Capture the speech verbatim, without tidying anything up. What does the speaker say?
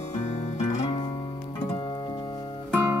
(no speech)